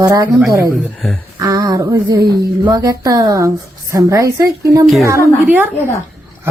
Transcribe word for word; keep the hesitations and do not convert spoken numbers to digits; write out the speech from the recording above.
আগুন ধরাই। আর ওই যে লগ একটা সামরাইছে, কি নাম, আলমগিরিয়ার।